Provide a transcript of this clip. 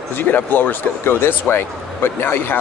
Because you can have blowers that go this way, but now you have